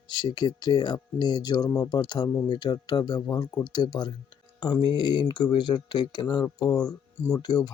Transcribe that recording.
সেক্ষেত্রে আপনি জ্বর মাপার থার্মোমিটারটা ব্যবহার করতে পারেন। আমি এই ইনকিউবেটরটা কেনার পর মোটেও।